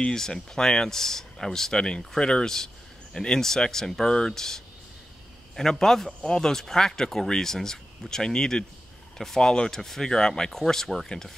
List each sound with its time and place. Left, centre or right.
0.1 s speech: centre